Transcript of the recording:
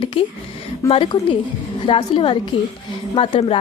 మరికొన్ని రాశుల వారికి మాత్రం.